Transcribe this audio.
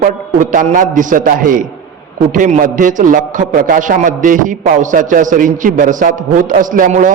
उडताना दिसत आहे. कुठे मध्येच लख्ख प्रकाशामध्येही पावसाच्या सरींची बरसात होत असल्यामुळं.